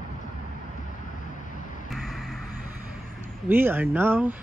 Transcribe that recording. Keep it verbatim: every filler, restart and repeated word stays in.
We are now